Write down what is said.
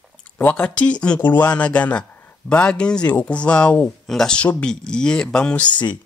Wakati mu kulwanagana baagenze okuvaawo nga Sobi ye bamusse.